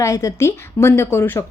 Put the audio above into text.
आहे तर ती बंद करू शकतो.